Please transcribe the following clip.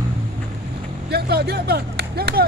Get back, get back, get back.